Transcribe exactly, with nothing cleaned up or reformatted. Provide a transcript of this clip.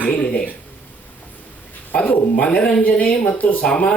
ಏನಿದೆ, ಅದು ಮನರಂಜನೆ ಮತ್ತು ಸಾಮಾಜಿಕ.